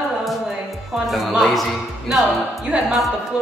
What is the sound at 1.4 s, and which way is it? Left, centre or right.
A woman's voice, centre.